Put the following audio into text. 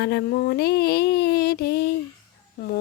মনের এই।